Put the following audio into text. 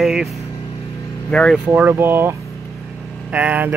Safe, very affordable, and